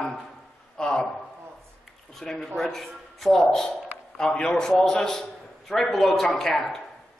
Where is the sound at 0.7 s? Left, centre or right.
Centre.